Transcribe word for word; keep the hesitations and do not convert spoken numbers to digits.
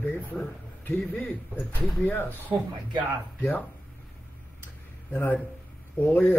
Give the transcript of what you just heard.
For T V at T B S. Oh my God. Yeah. And I, Ole.